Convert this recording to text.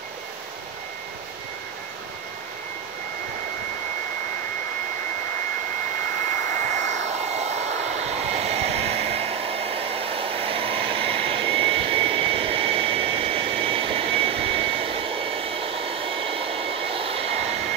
(no speech)